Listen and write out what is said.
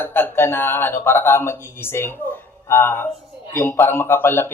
Tag ka na ano, para ka magigising. Yung parang makapal na.